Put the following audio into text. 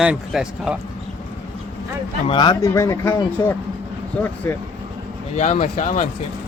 ખટાશ ખાવા. અમારા હાર્દિકભાઈને ખાવાનો શોખ છે. આમાં સામાન છે.